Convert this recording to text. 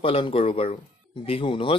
পালন কৰোঁ বাৰু? বিহু নহয়।